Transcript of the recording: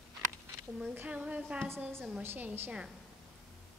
我们看会发生什么现象？